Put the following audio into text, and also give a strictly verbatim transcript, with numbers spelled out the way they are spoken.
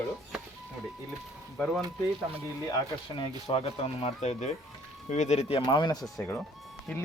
ನೋಡಿ, ಇಲ್ಲಿ ಬರುವಂತೆ ತಮಗೆ ಇಲ್ಲಿ ಆಕರ್ಷಣೆಯಾಗಿ ಸ್ವಾಗತವನ್ನು ಮಾಡ್ತಾ ಇದ್ದೇವೆ. ವಿವಿಧ ರೀತಿಯ ಮಾವಿನ ಸಸ್ಯಗಳು. ಇಲ್ಲಿ.